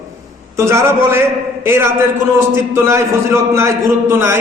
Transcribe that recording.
তো যারা বলে এই রাতের কোনো অস্তিত্ব নাই, ফজিলত নাই, গুরুত্ব নাই।